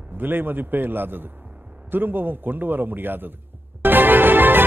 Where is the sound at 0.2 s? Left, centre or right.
Right.